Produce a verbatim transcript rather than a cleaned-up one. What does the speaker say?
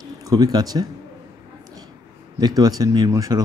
খুবই কাছে। দেখতে পাচ্ছেন মীর মোশাররফ।